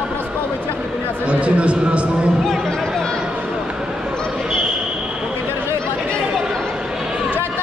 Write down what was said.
Бросковую технику не оценили. Активность красного. Руки держи, плотнее. Встречать.